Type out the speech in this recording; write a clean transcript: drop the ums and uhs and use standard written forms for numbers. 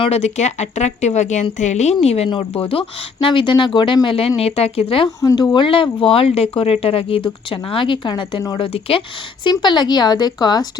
ನೋಡೋದಕ್ಕೆ ಅಟ್ರಾಕ್ಟಿವ್ ಆಗಿ ಅಂತ ಹೇಳಿ ನೀವೇ ನೋಡ್ಬೋದು. ನಾವು ಇದನ್ನು ಗೋಡೆ ಮೇಲೆ ನೇತಾಕಿದ್ರೆ ಒಂದು ಒಳ್ಳೆ ವಾಲ್ ಡೆಕೋರೇಟರ್ ಆಗಿ ಇದು ಚೆನ್ನಾಗಿ ಕಾಣುತ್ತೆ ನೋಡೋದಕ್ಕೆ. ಸಿಂಪಲ್ಲಾಗಿ ಯಾವುದೇ ಕಾಸ್ಟ್.